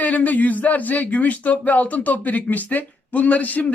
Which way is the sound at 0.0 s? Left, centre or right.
Left.